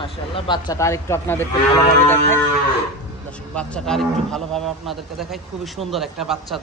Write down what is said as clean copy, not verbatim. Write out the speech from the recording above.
মাশাআল্লাহ, বাচ্চাটা আরেকটু আপনাদেরকে ভালোভাবে দেখাই। দর্শক, বাচ্চাটা আরেকটু ভালোভাবে আপনাদেরকে দেখাই, খুবই সুন্দর একটা বাচ্চা।